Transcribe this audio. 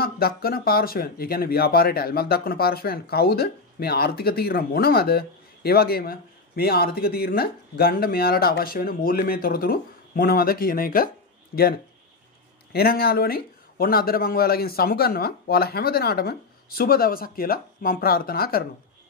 දක්වන පාර්ශ්වයන්, ඒ කියන්නේ ව්‍යාපාරයට ඇල්මක් දක්වන පාර්ශ්වයන් කවුද? මේ ආර්ථික තීරණ මොනවද? ඒ වගේම මේ ආර්ථික තීරණ ගන්න මෙයාලට අවශ්‍ය වෙන මූල්‍යමය තොරතුරු මොනවද කියන එක ගැන. එහෙනම් යාළුවනේ ඔන්න අදට මම ඔයාලගෙන් සමුගන්නවා. ඔයාලා හැමදෙනාටම සුබ දවසක් කියලා මම ප්‍රාර්ථනා කරනවා.